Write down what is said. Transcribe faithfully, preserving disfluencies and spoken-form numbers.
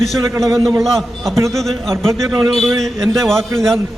തിരിച്ചെടുക്കണമെന്നുമുള്ള അഭ്യർത്ഥന അഭ്യർത്ഥനയോടുകൂടി എന്റെ വാക്കുകൾ ഞാൻ.